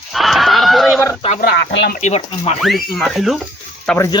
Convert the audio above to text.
তারপরে এবার তারপরে আঠালাম, এবার মাখিলু, তারপরে।